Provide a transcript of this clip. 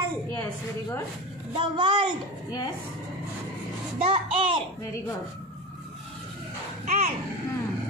Yes, very good. The world. Yes. The air. Very good. And.